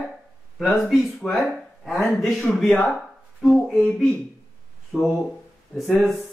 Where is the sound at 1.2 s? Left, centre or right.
Centre.